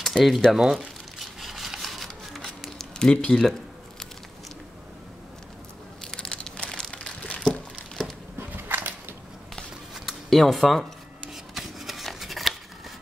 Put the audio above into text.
Et évidemment, les piles. Et enfin,